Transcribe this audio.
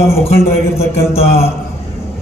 ಮುಖಂಡರಾಗಿರ್ತಕ್ಕಂಥ.